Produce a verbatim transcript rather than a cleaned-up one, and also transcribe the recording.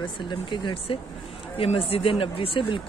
वसल्लम के घर से, ये मस्जिद नबवी से बिल्कुल।